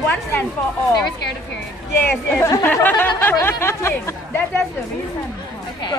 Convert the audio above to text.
Once and for all. They were scared of period. Yes. Prohibiting. That's the reason. Okay.